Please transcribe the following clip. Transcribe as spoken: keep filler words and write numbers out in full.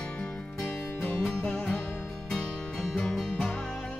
Going by, I'm going by.